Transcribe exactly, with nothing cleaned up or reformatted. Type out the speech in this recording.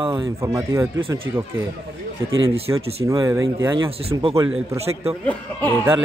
En formativa del club son chicos que, que tienen dieciocho, diecinueve, veinte años. Es un poco el, el proyecto, eh, darle